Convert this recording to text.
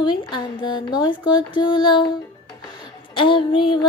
And the noise got too loud. Everyone.